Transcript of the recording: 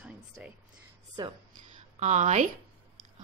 Day. So, I.